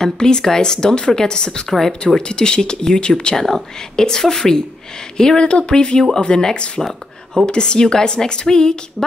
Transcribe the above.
And please guys, don't forget to subscribe to our Tutuchic YouTube channel. It's for free. Here a little preview of the next vlog. Hope to see you guys next week. Bye!